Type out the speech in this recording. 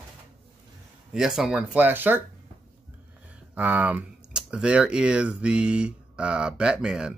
Yes, I'm wearing a Flash shirt. There is the Batman.